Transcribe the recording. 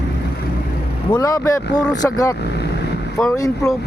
Molave, puro sagat. For info.